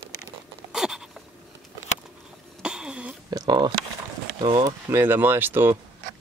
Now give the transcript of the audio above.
Joo, miltä maistuu?